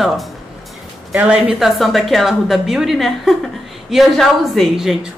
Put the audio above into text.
Ó, ela é imitação daquela Huda Beauty, né? E eu já usei, gente.